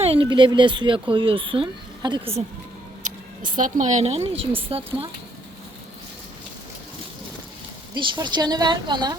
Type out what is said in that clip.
Ayağını bile bile suya koyuyorsun. Hadi kızım. Islatma ayağını anneciğim, ıslatma. Diş fırçanı ver bana.